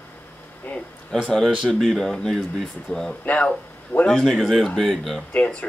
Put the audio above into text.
That's how that shit be though. Niggas be for clout. Now, what else these niggas is big though. Dancers.